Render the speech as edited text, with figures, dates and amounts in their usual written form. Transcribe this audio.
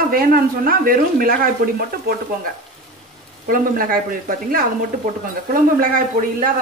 வேணான்னு சொன்னால் வெறும் மிளகாய் பொடி மட்டும் போட்டுக்கோங்க. குழம்பு மிளகாய் பொடி பார்த்தீங்களா, அது மட்டும் போட்டுக்கோங்க. குழம்பு மிளகாய் பொடி இல்லாத